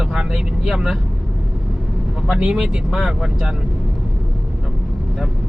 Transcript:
ะพานไทยเป็นเยี่ยมนะ วันนี้ไม่ติดมากวันจันทร์ ครับแต่